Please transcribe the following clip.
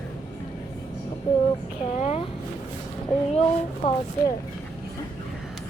이렇게 공용 퍼즐.